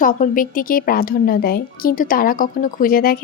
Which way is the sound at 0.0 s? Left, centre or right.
Left.